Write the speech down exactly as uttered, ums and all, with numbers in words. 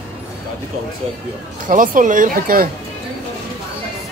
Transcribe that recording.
دي كوسات دي. خلاص ولا إيه الحكاية؟